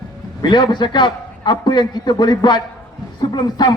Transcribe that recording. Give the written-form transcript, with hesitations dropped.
Beliau bercakap apa yang kita boleh buat sebelum sampai.